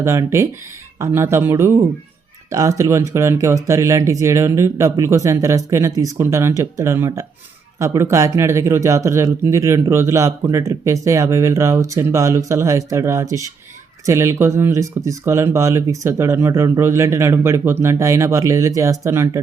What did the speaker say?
అంటే అన్న తమ్ముడు ఆస్తులు పంచుకోవడానికి వస్తారు, ఇలాంటివి చేయడం డబ్బుల కోసం ఎంత రిస్క్ అయినా తీసుకుంటానని చెప్తాడనమాట. అప్పుడు కాకినాడ దగ్గర ఓ జాతర జరుగుతుంది. 2 రోజులు ఆపకుండా ట్రిప్ వేస్తే 50,000 రావచ్చు అని బాలుకు సలహా ఇస్తాడు రాజేష్. చెల్లెల కోసం రిస్క్ తీసుకోవాలని బాలు ఫిక్స్ అవుతాడు అనమాట. 2 రోజులు అంటే నడుము పడిపోతుంది అంటే అయినా పర్లేదులే చేస్తాను అంటాడు.